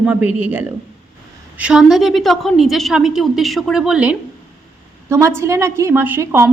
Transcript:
রুমা বেরিয়ে গেল। সন্ধ্যা দেবী তখন নিজের স্বামীকে উদ্দেশ্য করে বললেন, তোমার ছেলে নাকি এ মাসে কম।